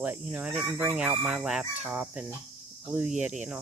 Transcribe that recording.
You know, I didn't bring out my laptop and Blue Yeti and all.